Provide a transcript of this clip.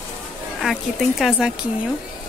Aqui tem casaquinho.